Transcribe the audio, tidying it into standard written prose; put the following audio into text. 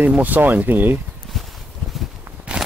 Any more signs, can you?